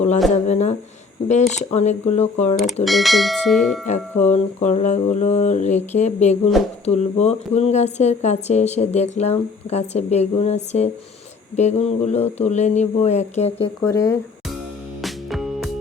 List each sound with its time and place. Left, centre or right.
0.3 s speech: left
2.8 s speech: centre
4.3 s speech: left
13.9 s speech: centre
15.0 s music: centre